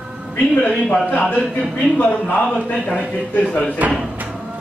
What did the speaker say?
பின் விளைவையும் பார்த்து அதற்கு பின் வரும் லாபத்தை கணக்கிட்டு செய்யணும்.